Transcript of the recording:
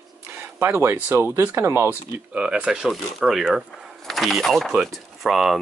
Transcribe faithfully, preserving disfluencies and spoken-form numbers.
By the way, so this kind of mouse, uh, as I showed you earlier, the output from